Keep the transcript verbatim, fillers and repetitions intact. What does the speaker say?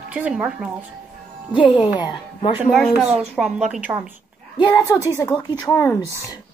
Tastes like marshmallows. Yeah, yeah, yeah. Marshmallows. The marshmallows from Lucky Charms. Yeah, that's what it tastes like, Lucky Charms.